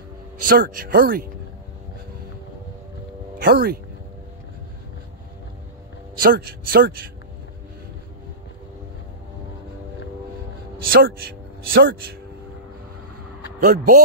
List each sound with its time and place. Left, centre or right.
0.4 s speech: right
3.3 s speech: right
6.2 s speech: right
10.9 s speech: right
13.6 s speech: right